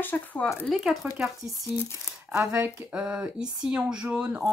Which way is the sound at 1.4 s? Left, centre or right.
Right.